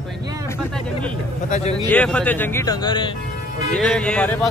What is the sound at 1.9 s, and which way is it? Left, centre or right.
Speech, centre.